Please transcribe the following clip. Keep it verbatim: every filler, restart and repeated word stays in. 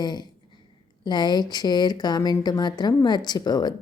Like, share, comment మాత్రం మర్చిపోవద్దు.